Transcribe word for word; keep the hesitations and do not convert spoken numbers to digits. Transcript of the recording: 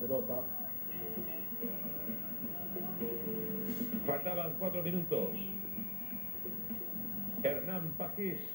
Pelota. Faltaban cuatro minutos. Hernán Pajés.